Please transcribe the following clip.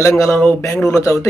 తెలంగాణలో బెంగళూరులో చదివితే.